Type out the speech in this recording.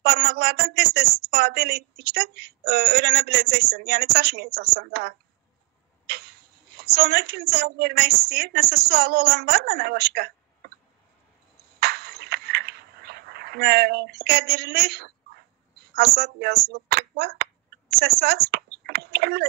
Barmaqlardan tez-tez istifadə etdikdə öyrənə biləcəksən. Yəni çaşmayacaqsan daha. Sonra kim cavab vermək istəyir? Nəsə sualı olan var mənə başqa? Qədirli Azad yazılıb burada. Səs aç.